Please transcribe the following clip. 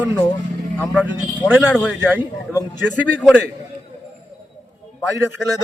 জন্য আমরা যদি ফরেনার হয়ে যাই এবং জেসিবি করে বাইরে ফেলে।